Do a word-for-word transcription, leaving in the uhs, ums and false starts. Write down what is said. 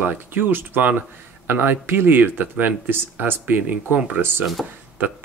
Like used one, and I believe that when this has been in compression, that.